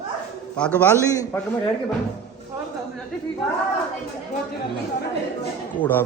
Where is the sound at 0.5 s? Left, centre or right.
Centre.